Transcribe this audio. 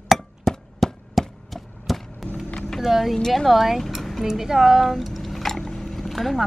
Bây giờ thì nhuyễn rồi, mình sẽ cho nước mắm.